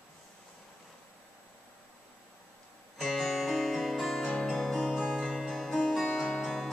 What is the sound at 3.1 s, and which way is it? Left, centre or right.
Music, centre.